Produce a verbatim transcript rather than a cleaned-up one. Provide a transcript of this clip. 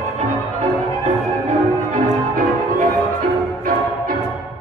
(no speech)